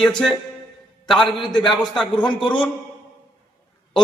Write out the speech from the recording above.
দিয়েছে, তার বিরুদ্ধে ব্যবস্থা গ্রহণ করুন।